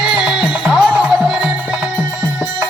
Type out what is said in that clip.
நாடு வந்திருப்பேன்.